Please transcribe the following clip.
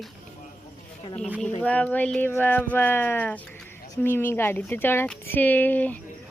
ইলি বাবা, ইলি বাবা, মিমি গাড়িতে চড়াচ্ছে।